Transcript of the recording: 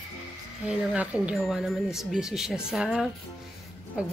Ayan, ang aking jowa naman is busy siya sa